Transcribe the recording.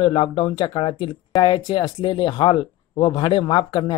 लॉकडाऊनच्या काळातील किरायाचे असलेले हॉल व भाडे माफ करण्यात.